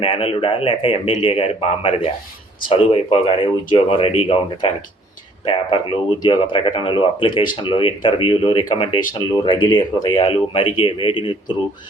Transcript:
మేనల్లుడా లేక ఎమ్మెల్యే గారి బామ్మరిదా? చదువు అయిపోగానే ఉద్యోగం రెడీగా ఉండటానికి. పేపర్లు, ఉద్యోగ ప్రకటనలు, అప్లికేషన్లు, ఇంటర్వ్యూలు, రికమెండేషన్లు, రగిలే హృదయాలు, మరిగే వేడి నెత్తురు.